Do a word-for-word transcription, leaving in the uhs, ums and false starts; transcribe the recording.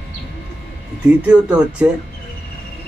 দ্বিতীয়ত হচ্ছে।